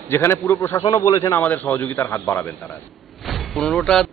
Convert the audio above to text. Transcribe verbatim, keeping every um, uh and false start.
যেখানে পুরো প্রশাসনও বলেছেন আমাদের সহযোগিতার হাত বাড়াবেন তারা। পনেরোটা।